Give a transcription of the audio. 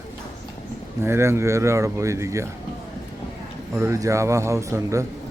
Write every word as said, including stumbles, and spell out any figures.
നേരെ അങ്ങ് കയറുക, അവിടെ പോയിരിക്കുക. അവിടെ ഒരു ജാവ ഹൗസ് ഉണ്ട്.